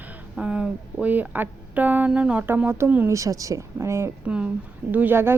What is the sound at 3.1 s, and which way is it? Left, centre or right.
Speech, right.